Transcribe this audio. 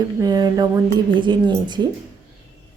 লবণ দিয়ে ভেজে নিয়েছি।